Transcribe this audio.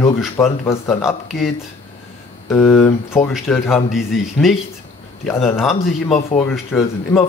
Nur gespannt, was dann abgeht. Vorgestellt haben die sich nicht. Die anderen haben sich immer vorgestellt, sind immer